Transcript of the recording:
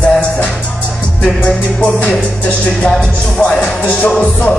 Серця. Ти мені повір, те, що я відчуваю, те, що у